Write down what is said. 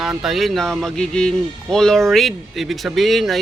Antayin na magiging color red. Ibig sabihin ay